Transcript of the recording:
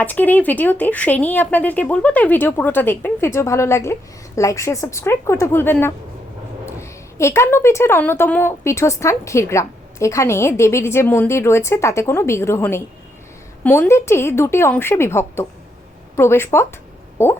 আজকের এই ভিডিওতে সে নিয়ে আপনাদেরকে বলবো, তাই ভিডিও পুরোটা দেখবেন। ভিডিও ভালো লাগলে like, share, subscribe করতে ভুলবেন না। 51 পীঠের অন্যতম পীঠস্থান ক্ষীরগ্রাম। এখানে দেবীর যে মন্দির রয়েছে তাতে কোনো বিগ্রহ নেই। মন্দিরটি দুটি অংশে বিভক্ত, প্রবেশপথ ও